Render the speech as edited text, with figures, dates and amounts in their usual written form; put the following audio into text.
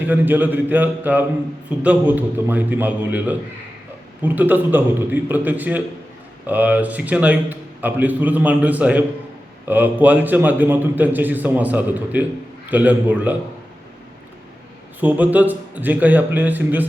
ठिकाणी जलदरित्या कामसुद्धा होत होतं, माहिती मागवलेलं पूर्ततासुद्धा होत होती. प्रत्यक्ष शिक्षण आयुक्त आपले सूरज मांढरे साहेब कॉलच्या माध्यमातून त्यांच्याशी संवाद साधत होते कल्याण बोर्डला. सोबतच जे काही आपले शिंदे.